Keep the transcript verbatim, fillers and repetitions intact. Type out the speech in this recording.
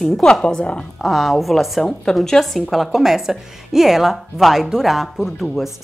Cinco após a, a ovulação. Então, no dia cinco ela começa e ela vai durar por duas.